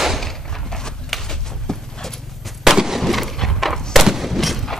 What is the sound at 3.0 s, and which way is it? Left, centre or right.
Wood, centre.